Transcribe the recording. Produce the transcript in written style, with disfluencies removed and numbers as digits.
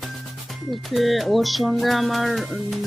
ওর সঙ্গে আমার।